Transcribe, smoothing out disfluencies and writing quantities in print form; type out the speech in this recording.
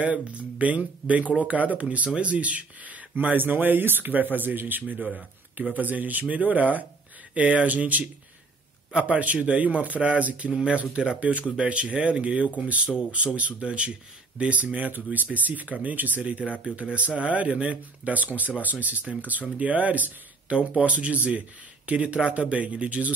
Bem, bem colocada, a punição existe. Mas não é isso que vai fazer a gente melhorar. O que vai fazer a gente melhorar é a gente, a partir daí, uma frase que no método terapêutico do Bert Hellinger, eu como sou estudante desse método especificamente, serei terapeuta nessa área, né, das constelações sistêmicas familiares, então posso dizer que ele trata bem, ele diz o